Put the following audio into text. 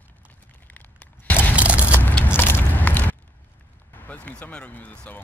Powiedz mi, co my robimy ze sobą?